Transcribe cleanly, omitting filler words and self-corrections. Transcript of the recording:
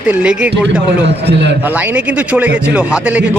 লেগে গোলটা হলো, লাইনে কিন্তু চলে গেছিল, হাতে লেগে।